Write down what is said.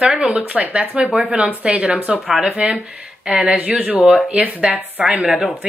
Third one looks like that's my boyfriend on stage and I'm so proud of him. And as usual, if that's Simon, I don't think.